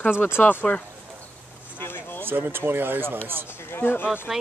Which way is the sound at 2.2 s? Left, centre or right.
Right.